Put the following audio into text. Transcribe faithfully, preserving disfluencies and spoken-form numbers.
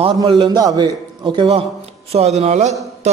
நார்மல்லேருந்து அவே, ஓகேவா? ஸோ அதனால.